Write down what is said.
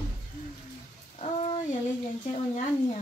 Ơ, yog li ces ntshe ua nyab niag.